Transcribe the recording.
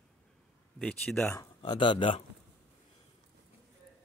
Detida a Dadá.